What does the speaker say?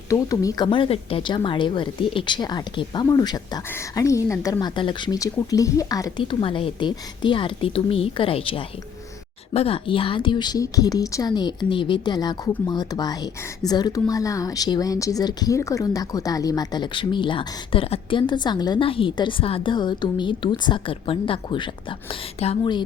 तो तुम्ही कमळगट्ट्याच्या माळेवरती 108 खेपा म्हणू शकता. आणि नंतर माता लक्ष्मीची कुठलीही आरती तुम्हाला येते ती आरती तुम्ही करायची आहे. बघा, ह्या दिवशी खिरीच्या नैवेद्याला खूप महत्त्व आहे. जर तुम्हाला शेवयांची जर खीर करून दाखवता आली माता लक्ष्मीला तर अत्यंत चांगलं, नाही तर साधं तुम्ही दूध साखर पण दाखवू शकता. त्यामुळे.